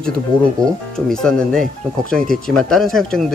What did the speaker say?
모르고 좀 있었는데 좀 걱정이 됐지만 다른 사육장들.